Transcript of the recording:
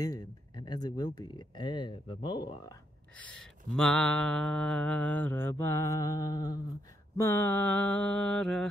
Been, and as it will be evermore. Maraba, Mara.